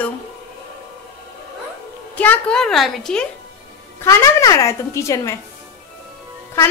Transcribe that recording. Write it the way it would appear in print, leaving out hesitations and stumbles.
क्या कर रहा है मिठी? खाना बना रहा है तुम किचन में? खाना।